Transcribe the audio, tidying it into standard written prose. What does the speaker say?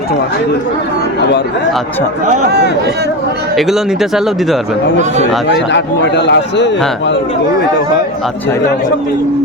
আবার। আচ্ছা, এগুলো নিতে চাইলেও দিতে পারবেন? অবশ্যই। আচ্ছা। 8-9টা আছে। হ্যাঁ। আমার গরু এটাও হয়। আচ্ছা, এটাও হয়।